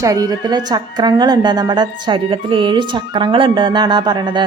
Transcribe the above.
ശരീരത്തിലെ ചക്രങ്ങളുണ്ട്, നമ്മുടെ ശരീരത്തിൽ 7 ചക്രങ്ങളുണ്ട് എന്നാണ് പറയണത്.